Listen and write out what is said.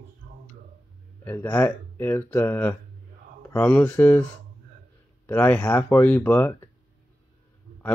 And that is the Promises That I Have for You book.